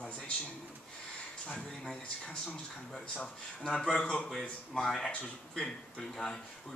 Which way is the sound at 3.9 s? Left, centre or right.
Left.